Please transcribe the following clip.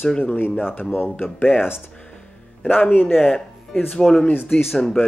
Certainly not among the best. And I mean that its volume is decent, but